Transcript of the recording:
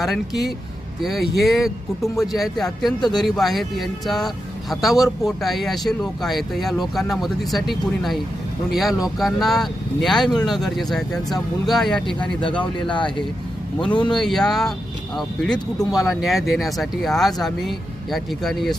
कारण की हे कुटुंब जे आहे ते अत्यंत गरीब आहेत, यांचा हातावर पोट आहे असे लोक आहेत. तर या लोकांना मदतीसाठी कोणी नाही, म्हणून या लोकांना न्याय मिळणं गरजेचं आहे. त्यांचा मुलगा या ठिकाणी दगावलेला आहे, म्हणून या पीडित कुटुंबाला न्याय देण्यासाठी आज आम्ही या ठिकाणी.